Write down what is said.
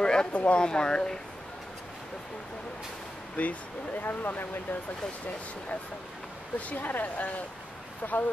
We're at the Walmart. These? Yeah, they have them on their windows. Like Coach said, she has some. But she had a for Halloween.